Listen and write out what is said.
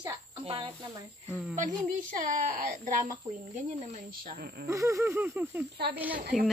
Siya, ang pangit naman. Pag hindi siya drama queen, ganyan naman siya. Sabi ng anak.